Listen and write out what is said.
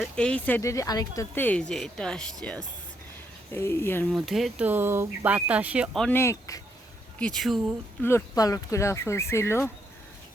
এই সাইডের আরেকটাতে এই যে এটা আসছে এই ইয়ার মধ্যে। তো বাতাসে অনেক কিছু লোটপালট করে ফেলছিল।